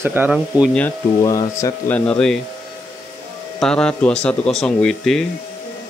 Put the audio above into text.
Sekarang punya dua set line array Tara 210WD.